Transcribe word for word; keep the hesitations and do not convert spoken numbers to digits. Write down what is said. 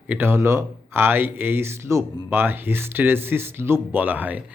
এটা হলো IH loop বা হিস্টেরেসিস লুপ বলা হয়।